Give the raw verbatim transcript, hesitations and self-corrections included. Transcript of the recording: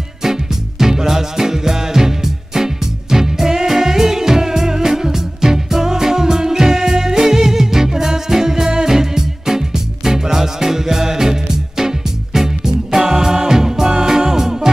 But I still got it. Hey girl, come and get it. But I still got it. But I still got it.